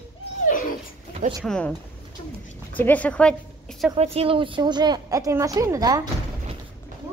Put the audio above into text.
Нет. Почему? Тебе захватило уже этой машины, да?